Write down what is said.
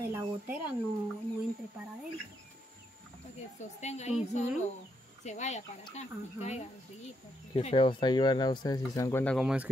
De la gotera no entre para adentro. Para que sostenga ahí, solo se vaya para acá y caiga el rillito. Qué feo está ahí, ¿verdad? Ustedes si se dan cuenta cómo es que.